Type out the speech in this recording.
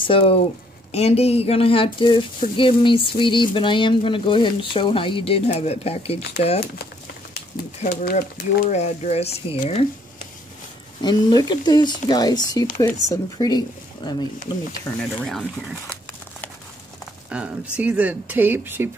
So, Andee, you're going to have to forgive me, sweetie, but I am going to go ahead and show how you did have it packaged up. And cover up your address here. And look at this, you guys. She put some pretty, let me turn it around here. See the tape she